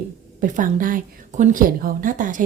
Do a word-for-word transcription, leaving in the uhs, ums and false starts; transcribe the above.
ไปฟังได้ คนเขียนเขาหน้าตาใช้